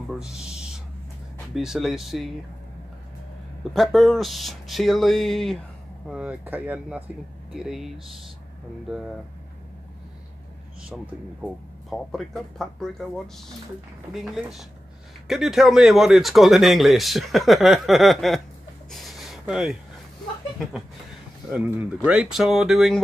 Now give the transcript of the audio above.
Cucumbers, Bislesi, the peppers, chili, cayenne, I think it is, and something called paprika. Paprika, what's it in English? Can you tell me what it's called in English? Hey. And the grapes are doing